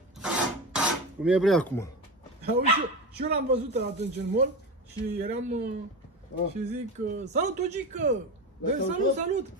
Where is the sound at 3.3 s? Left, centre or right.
Right.